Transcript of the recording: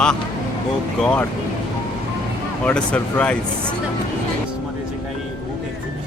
Oh God, what a surprise! मध्ये जे काही बुक.